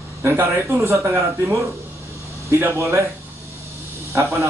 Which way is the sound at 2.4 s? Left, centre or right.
Right.